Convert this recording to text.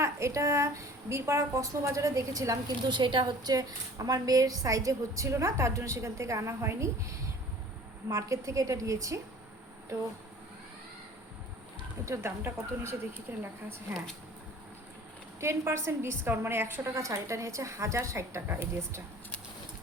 এটা বীরপাড়া কসমো বাজারে দেখেছিলাম, কিন্তু সেটা হচ্ছে আমার মেয়ের সাইজে হচ্ছিল না, তার জন্য সেখান থেকে আনা হয়নি। মার্কেট থেকে এটা নিয়েছি। তো এটার দামটা কত নিয়েছে দেখি, এখানে লেখা আছে। হ্যাঁ, 10% ডিসকাউন্ট, মানে 100 টাকা ছাড়। এটা নিয়েছে 1060 টাকা এই ড্রেসটা।